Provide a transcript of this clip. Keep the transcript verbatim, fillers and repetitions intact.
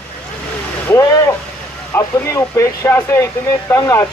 वो अपनी उपेक्षा से इतने तंग आ।